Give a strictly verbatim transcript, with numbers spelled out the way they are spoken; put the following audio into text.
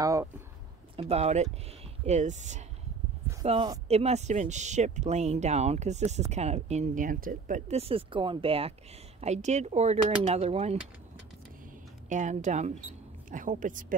Out about it is, well, it must have been shipped laying down because this is kind of indented, but this is going back. I did order another one, and um, I hope it's better.